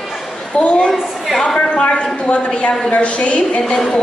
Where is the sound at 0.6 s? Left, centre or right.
Left.